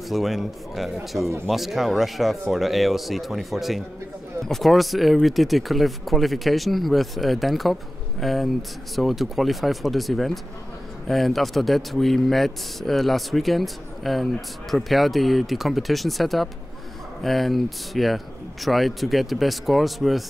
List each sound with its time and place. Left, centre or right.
0.1 s a man's voice: centre